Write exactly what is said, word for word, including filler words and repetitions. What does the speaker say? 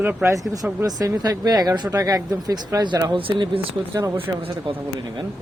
Price কিন্তু সবগুলো সেমই থাকবে, এগারোশো টাকা একদম ফিক্সড প্রাইস। যারা হোলসেল নিয়ে বিজনেস করতে চান, অবশ্যই আমাদের সাথে কথা বলে নেবেন।